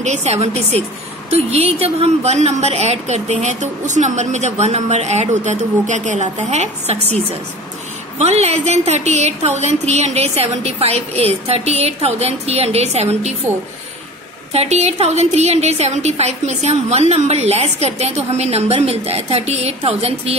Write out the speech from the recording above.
76। तो ये जब हम one number add करते हैं तो उस नंबर में जब one number add होता है तो वो क्या कहलाता है? Successors. 1 less than 38,375 is 38,374। 38,375 में से हम one number less करते हैं तो हमें नंबर मिलता है 38,300।